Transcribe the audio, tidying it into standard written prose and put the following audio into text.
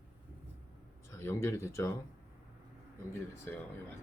자, 연결이 됐죠? 연결이 됐어요.